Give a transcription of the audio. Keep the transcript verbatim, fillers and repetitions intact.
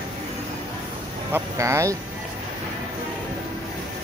Bắp cải.